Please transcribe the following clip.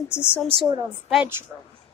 Into some sort of bedroom.